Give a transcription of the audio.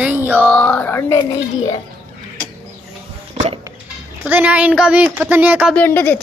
नहीं यार, अंडे नहीं दिए। पता नहीं इनका भी पता नहीं कब अंडे देते।